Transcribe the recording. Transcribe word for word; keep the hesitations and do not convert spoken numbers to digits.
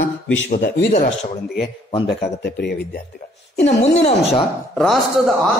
ವಿಶ್ವದ ವಿವಿಧ ರಾಷ್ಟ್ರಗಳೊಂದಿಗೆ ಹೊಂದಬೇಕಾಗತ್ತೆ ಪ್ರಿಯ ವಿದ್ಯಾರ್ಥಿಗಳು. ಇನ್ನು ಮುಂದಿನ ಅಂಶ ರಾಷ್ಟ್ರದ.